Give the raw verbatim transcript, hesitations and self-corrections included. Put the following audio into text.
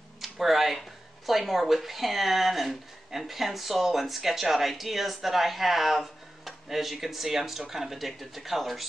where I play more with pen and, and pencil and sketch out ideas that I have. As you can see, I'm still kind of addicted to colors.